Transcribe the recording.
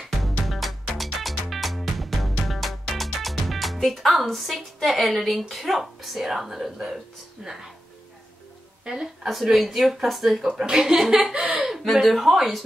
Ditt ansikte eller din kropp ser annorlunda ut. Nej. Eller? Alltså du har inte gjort plastikoperation. Men du har ju.